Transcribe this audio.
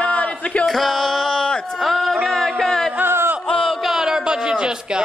God, it's the kill. Cut! Oh God, cut! Oh God, our budget just got.